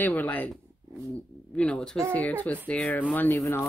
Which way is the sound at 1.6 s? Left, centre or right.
Centre.